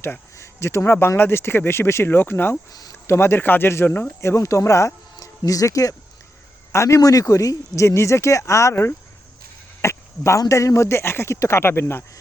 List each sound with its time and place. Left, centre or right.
0.0 s speech: left
4.2 s speech: left
9.8 s cricket: left
10.5 s speech: left